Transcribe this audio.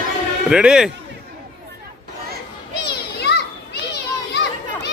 Ready?